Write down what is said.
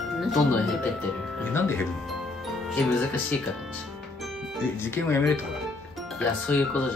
どんどん減ってってる。え、なんで減るの？え、難しいからでしょ。え、受験をやめるってこと？いや、そういうことじゃ。